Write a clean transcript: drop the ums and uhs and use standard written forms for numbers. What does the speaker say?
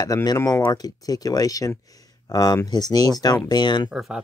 The minimal articulation. His knees don't bend. Or 5.